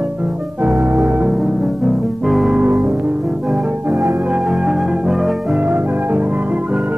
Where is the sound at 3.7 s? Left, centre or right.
Right; by 5.5 s centre.